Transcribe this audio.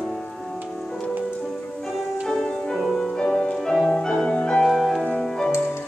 (no speech)